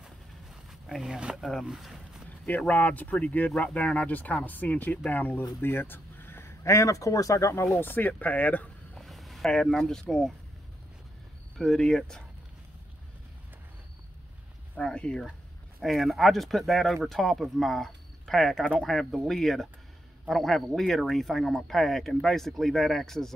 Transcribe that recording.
And it rides pretty good right there, and I just kind of cinch it down a little bit. And of course, I got my little sit pad, and I'm just going to put it right here. And I just put that over top of my pack. I don't have the lid. I don't have a lid or anything on my pack, and basically that acts as